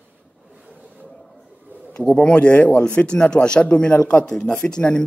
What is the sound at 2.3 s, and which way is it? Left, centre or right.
A man's voice, left.